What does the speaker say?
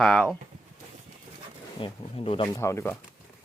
าว นี่ผมให้ดูดำเทาดีกว่า